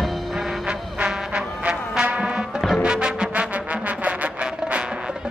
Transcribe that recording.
(no speech)